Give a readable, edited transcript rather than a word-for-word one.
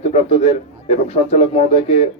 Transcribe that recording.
প্রাপ্তদের এবং সঞ্চালক মহোদয়কে।